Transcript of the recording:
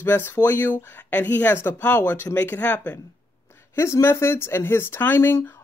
Best for you, and He has the power to make it happen. His methods and His timing.